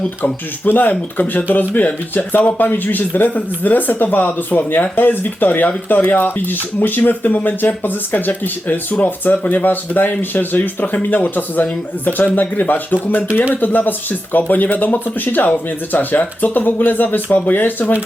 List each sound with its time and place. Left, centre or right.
0.2 s speech: left